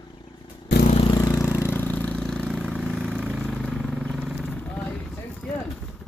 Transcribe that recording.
Ay, champion.